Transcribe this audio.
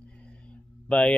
By